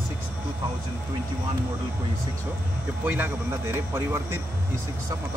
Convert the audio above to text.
6 2021 मोडलको E6 हो। यो पहिलाको भन्दा धेरै परिवर्तित E6 छ। म।